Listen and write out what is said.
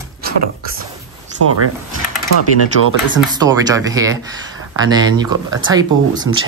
Products for it. Might be in a drawer, but there's some storage over here. And then you've got a table, some chairs.